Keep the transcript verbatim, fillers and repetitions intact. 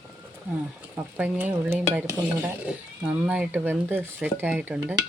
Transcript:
ആ പപ്പങ്ങയും ഉള്ളിയും പരിപ്പും കൂടെ നന്നായിട്ട് വെന്ത് സെറ്റായിട്ടുണ്ട്.